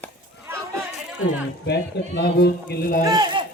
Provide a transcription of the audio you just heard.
Bat cut लागून गेलेला आहे.